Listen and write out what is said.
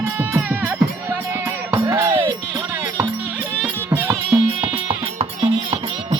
சிறுவனே.